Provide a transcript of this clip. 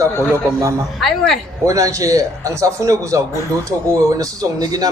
Gologo mama. Hayi wena. Wena nje angisafuni ukuzwa lutho kuwe, wena usuzonginika.